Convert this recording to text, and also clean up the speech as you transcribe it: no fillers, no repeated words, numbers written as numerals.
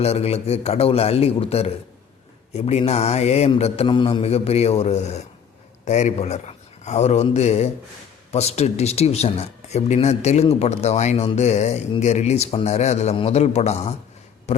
கடவுளை அள்ளி கொடுத்தாரு. எப்படின்னா, ஏஎம் ரத்னம்னு மிகப்பெரிய ஒரு தயாரிப்பாளர். அவர் வந்து ஃபஸ்ட்டு டிஸ்ட்ரிபியூஷனை எப்படின்னா தெலுங்கு படத்தை வாங்கின்னு வந்து இங்கே ரிலீஸ் பண்ணார். அதில் முதல் படம்.